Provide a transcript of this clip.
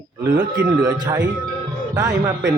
เหลือกินเหลือใช้ ได้มาเป็น